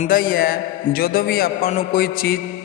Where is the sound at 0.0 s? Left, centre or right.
Left.